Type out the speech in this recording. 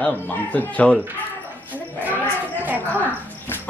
মাংসের ঝোল। দেখো।